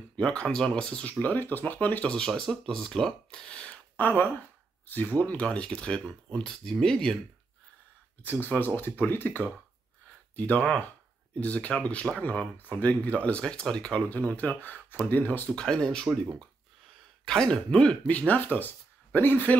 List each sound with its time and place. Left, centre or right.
0.2 s speech: centre
1.2 s speech: left
2.0 s speech: centre
3.3 s speech: centre
5.2 s speech: left
8.2 s speech: left; by 14.0 s centre
14.0 s speech: left
15.5 s speech: centre
17.3 s speech: centre
18.1 s speech: left